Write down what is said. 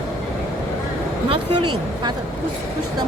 Not killing, but push them.